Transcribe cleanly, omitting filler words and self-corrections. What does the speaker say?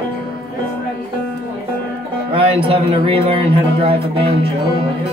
Ryan's having to relearn how to drive a banjo.